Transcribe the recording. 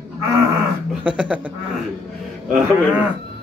Ah, bueno.